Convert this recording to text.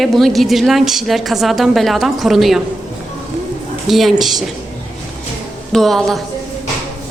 Bunu giydirilen kişiler kazadan beladan korunuyor. Giyen kişi. Dualı.